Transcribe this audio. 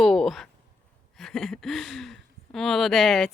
Молодець.